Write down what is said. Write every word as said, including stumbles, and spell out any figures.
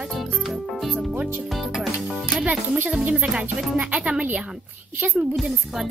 Построю какой-то заборчик и такое. Ребятки, мы сейчас будем заканчивать на этом лего. И сейчас мы будем складывать.